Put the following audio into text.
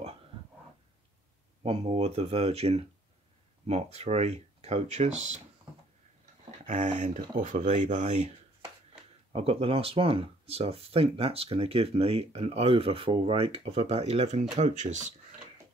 One more of the Virgin Mark III coaches, and off of eBay I've got the last one. So I think that's going to give me an overfull rake of about 11 coaches.